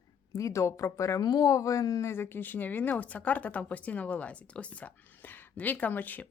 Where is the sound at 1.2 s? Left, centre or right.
Left.